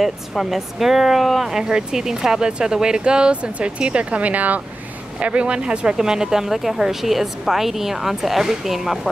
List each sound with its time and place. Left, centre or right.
0.3 s a woman's voice: centre